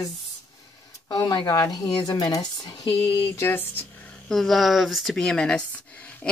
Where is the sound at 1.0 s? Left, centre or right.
Left.